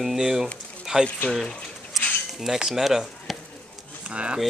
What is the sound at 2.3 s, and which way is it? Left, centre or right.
Speech, centre.